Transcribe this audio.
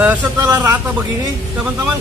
Setelah rata begini, teman-teman,